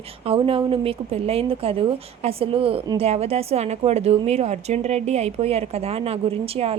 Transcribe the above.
అవునవును మీకు పెళ్ళయింది కదూ, అసలు దేవదాసు అనకూడదు, మీరు అర్జున్ రెడ్డి అయిపోయారు కదా, నా గురించి.